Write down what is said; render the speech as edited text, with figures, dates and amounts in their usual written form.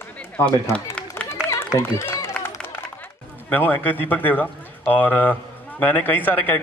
Aamir Khan. Thank you. मैं हूं anchor दीपक देवड़ा और मैंने कई सारे।